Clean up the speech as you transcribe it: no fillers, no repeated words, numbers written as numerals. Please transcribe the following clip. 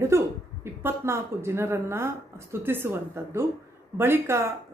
ಹಿಡಿದು 24 ಜನರನ್ನು ಸ್ತುತಿಸುವಂಥದ್ದು. ಬಳಿಕ.